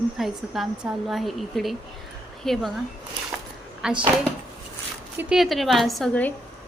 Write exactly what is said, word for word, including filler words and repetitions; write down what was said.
खायचं काम चालू आहे इकडे. हे बघा, असे किती आहेत रे बाळा सगळे?